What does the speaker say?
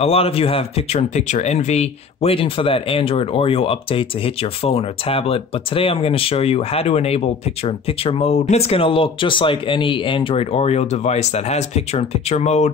A lot of you have picture-in-picture envy, waiting for that Android Oreo update to hit your phone or tablet, but today I'm going to show you how to enable picture-in-picture mode, and it's going to look just like any Android Oreo device that has picture-in-picture mode.